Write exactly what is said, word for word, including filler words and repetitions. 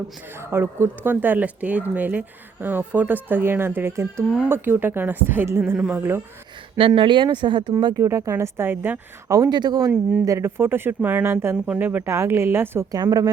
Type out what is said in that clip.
ಅವಳು ಕೂತ್ಕೊತಾ ಇಲ್ಲ ಸ್ಟೇಜ್ ಮೇಲೆ, ಫೋಟೋಸ್ ತೆಗಿಯೋಣ ಅಂತೇಳಿ, ಯಾಕೆಂದ್ರೆ ತುಂಬ ಕ್ಯೂಟಾಗಿ ಕಾಣಿಸ್ತಾ ಇದ್ಲು ನನ್ನ ಮಗಳು. ನನ್ನ ಅಳಿಯನೂ ಸಹ ತುಂಬ ಕ್ಯೂಟಾಗಿ ಕಾಣಿಸ್ತಾ ಇದ್ದ. ಅವನ ಜೊತೆಗೂ ಒಂದೆರಡು ಫೋಟೋ ಶೂಟ್ ಮಾಡೋಣ ಅಂತ ಅಂದ್ಕೊಂಡೆ, ಬಟ್ ಆಗಲಿಲ್ಲ. So cameraman.